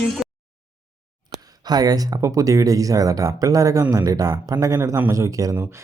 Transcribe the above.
Hi guys, അപ്പോൾ പുതിയ വീഡിയോയ്ക്ക് സ്വാഗതം കേട്ടോ. പിള്ളേരൊക്കെ വന്നിട്ടുണ്ട് കേട്ടോ. പണ്ടൊക്കെ എന്റെ അടുത്ത് അമ്മ ചോദിക്കായിരുന്നു,